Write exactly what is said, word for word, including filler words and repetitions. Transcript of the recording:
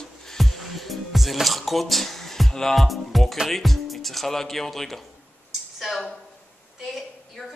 זה לחכות לברוקרית, היא צריכה להגיע עוד רגע. So they, your.